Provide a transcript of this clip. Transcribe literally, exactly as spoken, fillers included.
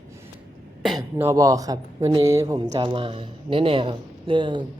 นบครับ วันนี้ผมจะมาแนะแนวเรื่อง